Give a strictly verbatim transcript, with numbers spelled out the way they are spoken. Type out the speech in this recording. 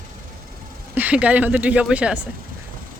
গাড়ির মধ্যে ঢুকে বসে আছে।